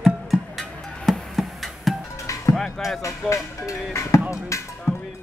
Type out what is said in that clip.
Right guys, I've got here Alvin, Darwin.